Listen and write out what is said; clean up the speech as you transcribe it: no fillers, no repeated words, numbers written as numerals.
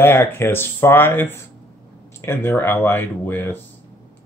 Back has 5, and they're allied with